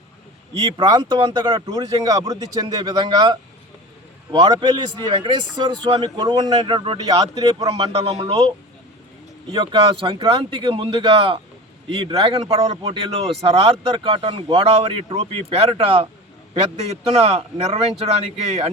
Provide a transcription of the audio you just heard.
ఈ ప్రాంతం అంతా కూడా టూరిజంగా అభివృద్ధి చెందే విధంగా వాడపల్లి శ్రీ వెంకటేశ్వర స్వామి కొలువున్నటువంటి ఆత్రేయపురం మండలంలో ఈ యొక్క సంక్రాంతికి ముందుగా ఈ డ్రాగన్ పడవల పోటీలు sir Arthur Cotton Godavari trophy పేరిట పెద్ద ఎత్తున నిర్వహించడానికి.